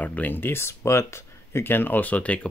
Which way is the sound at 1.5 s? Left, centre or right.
Left.